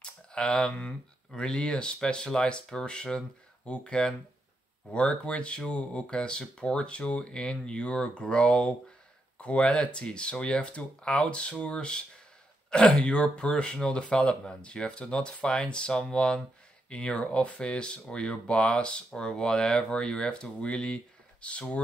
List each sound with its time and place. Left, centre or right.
0.0 s speech: left
12.6 s a sound: left
12.9 s speech: left